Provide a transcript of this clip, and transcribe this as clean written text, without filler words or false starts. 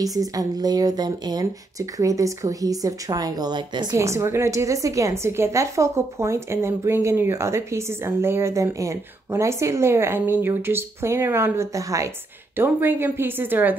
Pieces and layer them in to create this cohesive triangle like this one. So we're going to do this again. So get that focal point and then bring in your other pieces and layer them in. When I say layer, I mean you're just playing around with the heights. Don't bring in pieces that are